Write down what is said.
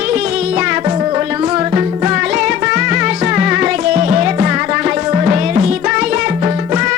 দিয়া ফুল মোর গলে বাসার গে তারা ওরে হৃদয়ের।